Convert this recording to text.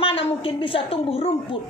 Mana mungkin bisa tumbuh rumput?